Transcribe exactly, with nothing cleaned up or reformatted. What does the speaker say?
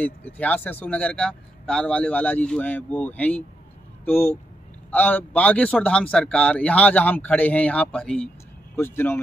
इतिहास है अशोकनगर का। तार वाले बालाजी जो हैं वो हैं ही। तो बागेश्वर धाम सरकार यहाँ जहाँ हम खड़े हैं यहाँ पर ही कुछ दिनों में।